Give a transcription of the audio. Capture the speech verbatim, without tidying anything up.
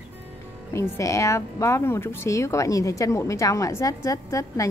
Mình sẽ bóp một chút xíu, các bạn nhìn thấy chân mụn bên trong ạ, rất rất rất là.